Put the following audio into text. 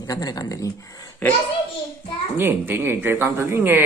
Canta le candeline. Niente, niente, le candeline.